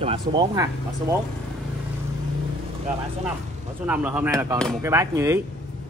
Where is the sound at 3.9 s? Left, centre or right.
Centre.